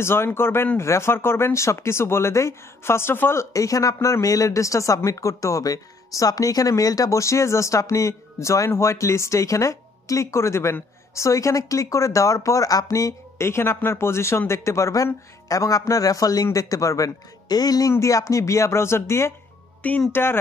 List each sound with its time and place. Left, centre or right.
0.0 s speech: left
3.5 s a man's voice: left
17.9 s speech: left